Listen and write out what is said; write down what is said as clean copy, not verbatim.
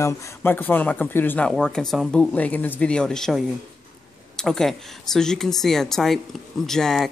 Microphone on my computer's not working, so I'm bootlegging this video to show you. Okay, so as you can see, I type Jack.